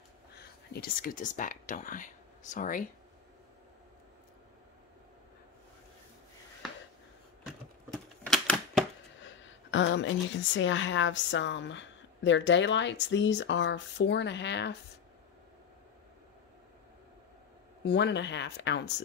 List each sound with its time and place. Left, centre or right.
0.7 s speech: left
7.9 s typewriter: centre
9.2 s a woman's voice: left
17.8 s a woman's voice: left